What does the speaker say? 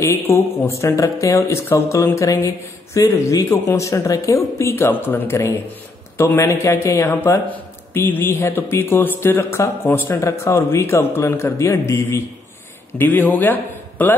A को constant रखते हैं और इसका अवकलन करेंगे, फिर v को कांस्टेंट रखें और p का अवकलन करेंगे। तो मैंने क्या किया, यहाँ पर PV है तो P को स्थिर रखा, कांस्टेंट रखा और v का अवकलन कर दिया dv, dv हो गया। प्लस।